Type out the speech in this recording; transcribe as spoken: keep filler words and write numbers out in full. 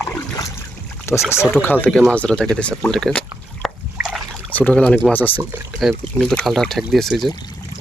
তো আজকে ছোটো খাল থেকে মাছ ধরা দেখাইতেছি আপনাদেরকে। ছোটো খালে অনেক মাছ আছে, মূলত খালটা ঠেক দিয়েছে যে।